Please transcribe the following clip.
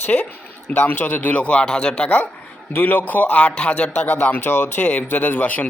দাম চাওয়া হচ্ছে 2,08,000 টাকা। 2,08,000 টাকা দাম চাওয়া হচ্ছে FZS version.